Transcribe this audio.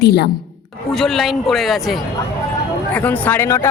দিলাম। পুজোর লাইন পড়ে গেছে, এখন 9:30।